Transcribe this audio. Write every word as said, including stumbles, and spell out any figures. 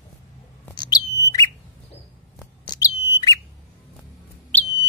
(no speech)